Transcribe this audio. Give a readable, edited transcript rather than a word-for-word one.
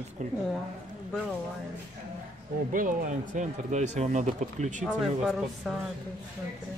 Сколько? О, Белла Лайн. О, Белла Лайн Центр, да, если вам надо подключиться, Алые мы вас паруса тут, смотри.